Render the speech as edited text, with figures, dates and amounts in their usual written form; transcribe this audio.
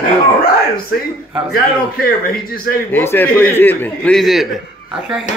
All right, see? The guy don't care, but he just said he said, please hit me. Please hit me. I can't.